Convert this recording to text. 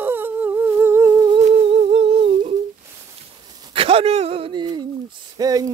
가는 인생.